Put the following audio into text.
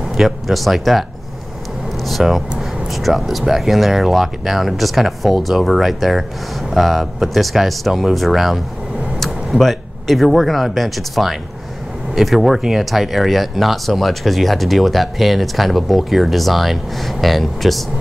Yep, just like that. So just drop this back in there, lock it down. It just kind of folds over right there. But this guy still moves around. But if you're working on a bench, it's fine. If you're working in a tight area, not so much, because you had to deal with that pin. It's kind of a bulkier design and just